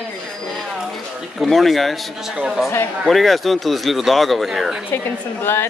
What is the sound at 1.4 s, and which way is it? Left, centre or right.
Speech, centre.